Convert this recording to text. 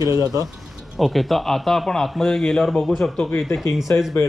केलं जातं. ओके, तर आता आपण आतमध्ये गेल्यावर बघू शकतो की इथे king size bed.